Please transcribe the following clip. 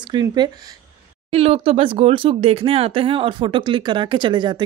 Screen पे। लोग तो बस गोल्ड सूक देखने आते हैं और फ़ोटो क्लिक करा के चले जाते हैं।